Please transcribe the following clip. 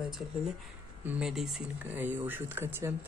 হলে মেডিসিন, এই ওষুধ খাচ্ছিলাম।